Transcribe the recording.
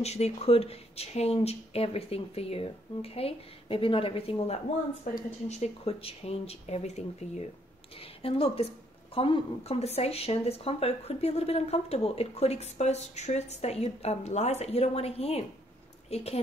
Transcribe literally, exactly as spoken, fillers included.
Could change everything for you, okay? Maybe not everything all at once, but it potentially could change everything for you. And look, this com- conversation, this convo could be a little bit uncomfortable. It could expose truths that you, um, lies that you don't want to hear. It can